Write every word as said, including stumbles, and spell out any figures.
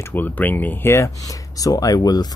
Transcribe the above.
It will bring me here. So I will